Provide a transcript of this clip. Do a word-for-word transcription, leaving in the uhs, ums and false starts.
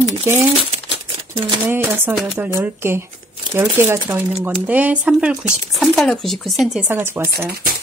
이게 둘, 넷, 여섯, 여덟, 열 개. 열 개가 들어있는 건데 삼 불 구십, 삼 달러 구십구 센트에 사가지고 왔어요.